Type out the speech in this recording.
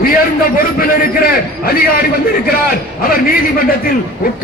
உயர்ந்த பொறுப்பில் இருக்கிற அதிகாரி வந்திருக்கிறார். அவர் நீதிமன்றத்தில்.